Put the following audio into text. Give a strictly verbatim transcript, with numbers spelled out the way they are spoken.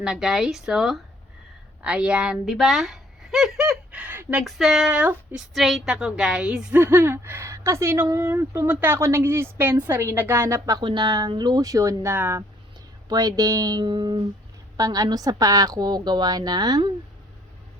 Na guys, so ayan, 'di ba? Nag-self straight ako, guys. Kasi nung pumunta ako ng dispensary, naghanap ako ng lotion na pwedeng pang ano sa paa ko, gawa ng.